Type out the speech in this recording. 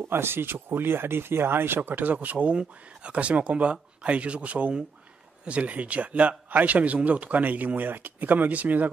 Asichukulie hadithi ya Aisha kukataza kuswaumu akasema kwamba haijuzu kuswaumu Zilhijja. La, Aisha amezungumza kutokana na elimu yake. Ni kama jinsi.